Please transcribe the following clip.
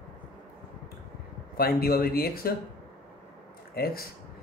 Find dy by dx x.